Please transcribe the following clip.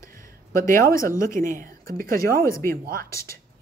But they always are looking in because you're always being watched.